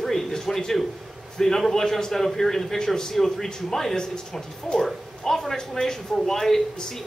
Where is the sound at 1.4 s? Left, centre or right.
Centre.